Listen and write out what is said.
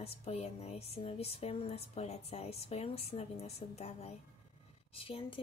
Nas pojednaj, Synowi swojemu nas polecaj, swojemu Synowi nas oddawaj. Święty.